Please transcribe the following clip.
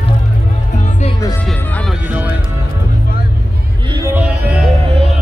Sing this shit. I know you know it.